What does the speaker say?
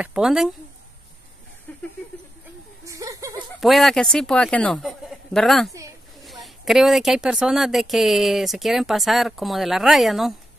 Responden. Pueda que sí, pueda que no, ¿verdad? Sí. Creo de que hay personas de que se quieren pasar como de la raya, ¿no?